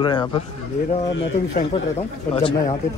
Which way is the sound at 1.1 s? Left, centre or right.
Left.